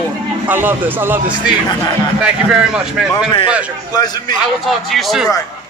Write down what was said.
I love this. I love this. Steve, thank you very much, man. It's been a pleasure. Pleasure meeting. I will talk to you soon. All right.